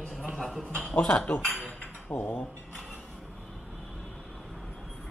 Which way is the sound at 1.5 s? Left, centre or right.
Left.